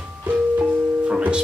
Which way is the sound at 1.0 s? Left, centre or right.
Right.